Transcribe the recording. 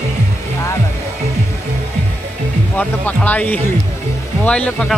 और तो पकड़ा ही मोबाइल पकड़ा।